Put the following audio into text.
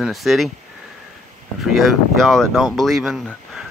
In the city. And for y'all that don't believe in